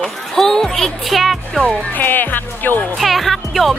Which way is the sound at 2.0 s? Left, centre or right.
Left.